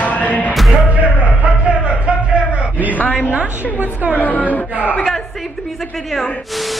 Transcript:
Cut camera, cut camera, cut camera! I'm not sure what's going on. We got to save the music video.